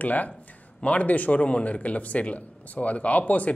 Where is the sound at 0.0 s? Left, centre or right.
Left.